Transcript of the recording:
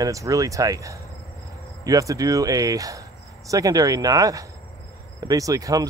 And it's really tight. You have to do a secondary knot that basically comes